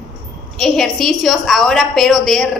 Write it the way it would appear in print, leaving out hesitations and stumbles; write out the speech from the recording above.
Ejercicios ahora, pero de